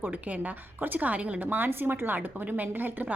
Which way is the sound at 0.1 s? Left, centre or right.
Right.